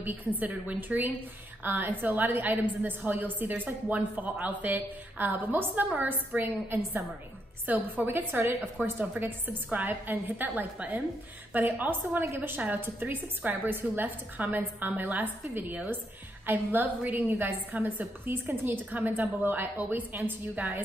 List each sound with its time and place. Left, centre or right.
0.4 s a woman's voice: right